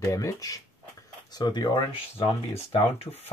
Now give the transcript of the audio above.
Damage. So the orange zombie is down to